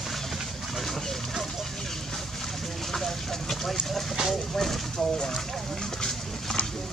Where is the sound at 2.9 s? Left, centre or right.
Centre.